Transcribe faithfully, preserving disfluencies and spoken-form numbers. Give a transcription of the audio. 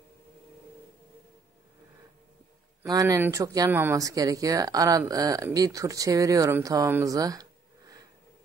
Nanenin çok yanmaması gerekiyor. Ara, bir tur çeviriyorum tavamızı.